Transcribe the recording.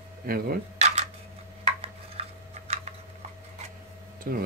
Out of the way. Don't know.